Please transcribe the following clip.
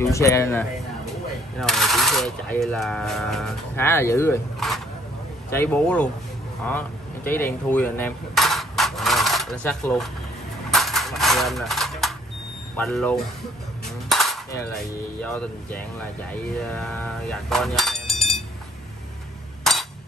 Chủ xe nè, cái này chủ xe chạy là khá là dữ rồi, cháy bố luôn đó, cháy đen thui rồi anh em. Đó, nó sắt luôn, mặt lên nè, banh luôn. Cái này là do tình trạng là chạy gà con nha anh em.